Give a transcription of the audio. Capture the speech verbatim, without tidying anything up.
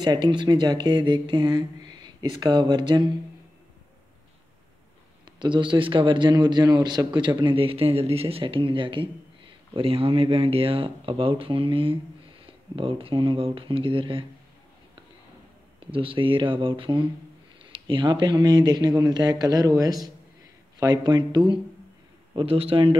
Settings में जाके देखते हैं इसका वर्जन। तो दोस्तों इसका वर्जन वर्जन और सब कुछ अपने देखते हैं जल्दी से सेटिंग में जाके। और यहाँ में मैं गया अबाउट फ़ोन में, about phone about phone किधर है? तो दोस्तों ये रहा अबाउट फ़ोन। यहाँ पे हमें देखने को मिलता है colour O S five point two. और दोस्तों एंड्रॉयड।